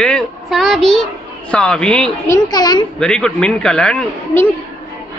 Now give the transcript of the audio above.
சாவி. சாவி. மின்கலன். Very good, மின்கலன். மின்.